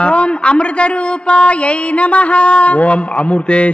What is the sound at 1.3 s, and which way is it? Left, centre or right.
Music, left.